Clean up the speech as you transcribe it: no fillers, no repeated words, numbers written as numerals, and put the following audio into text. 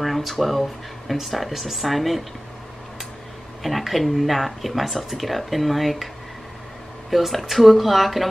Around 12 and start this assignment, and I could not get myself to get up, and like it was like 2 o'clock and I'm